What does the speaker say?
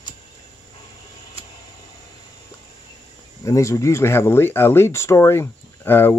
And these would usually have a lead story.